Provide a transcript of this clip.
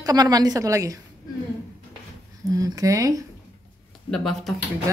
Kamar mandi satu lagi. Oke. Ada bathtub juga.